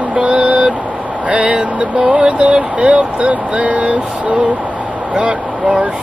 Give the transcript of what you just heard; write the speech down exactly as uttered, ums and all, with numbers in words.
Blood, and the boy that helped the vessel got washed.